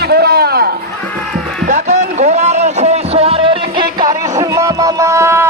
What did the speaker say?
ঘোড়া দেখেন, ঘোড়ার সেই সোয়ারের কি কারিশমা মামা।